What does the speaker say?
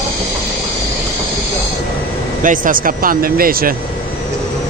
Lei sta scappando invece?